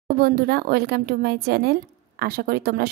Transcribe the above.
বন্ধুরা, welcome to my channel. আশা করি তোমরা